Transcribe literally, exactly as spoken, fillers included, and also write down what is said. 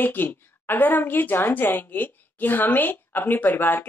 लेकिन अगर हम ये जान जाएंगे कि हमें अपने परिवार के।